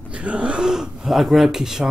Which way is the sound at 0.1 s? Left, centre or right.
Right.